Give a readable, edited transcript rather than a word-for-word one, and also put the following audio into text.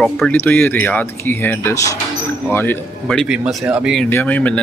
Properly तो ये Riyadh की है डिश और ये बड़ी फेमस है, अभी इंडिया में ही मिलने।